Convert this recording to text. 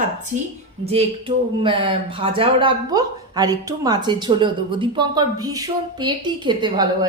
ভাবছি যে একটু ভাজাও রাখবো আর একটু মাছের ঝোলেও দেবো। দীপঙ্কর ভীষণ পেটি খেতে ভালোবাসে।